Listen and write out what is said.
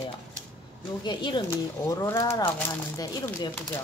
요게 이름이 오로라라고 하는데 이름도 예쁘죠?